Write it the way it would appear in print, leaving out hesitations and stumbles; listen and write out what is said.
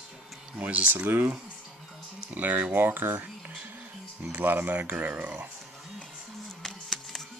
Moises Alou, Larry Walker, and Vladimir Guerrero.